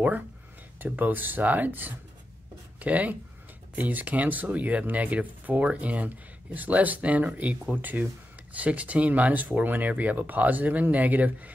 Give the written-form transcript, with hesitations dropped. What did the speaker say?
To both sides. Okay, these cancel. You have negative 4n is less than or equal to 16 minus 4 whenever you have a positive and negative.